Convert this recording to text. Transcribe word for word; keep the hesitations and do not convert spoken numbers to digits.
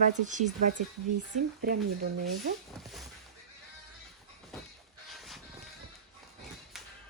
двадцять шість двадцять вісім, прямі донизу.